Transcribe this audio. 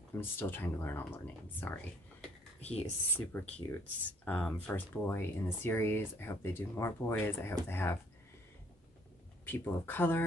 I'm still trying to learn all their names, sorry. He is super cute. First boy in the series. I hope they do more boys. I hope they have people of color.